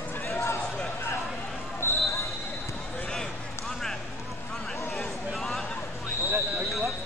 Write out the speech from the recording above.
Are you up?